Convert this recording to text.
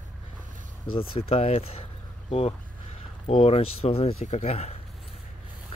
Зацветает. О, оранж, смотрите, какая.